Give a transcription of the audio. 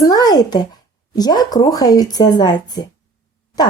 Знаєте, як рухаються зайці? Так.